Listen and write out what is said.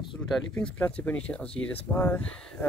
Absoluter Lieblingsplatz, hier bin ich denn also jedes Mal.